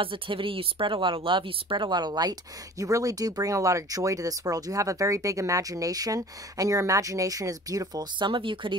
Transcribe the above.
Positivity, you spread a lot of love, you spread a lot of light. You really do bring a lot of joy to this world. You have a very big imagination, and your imagination is beautiful. Some of you could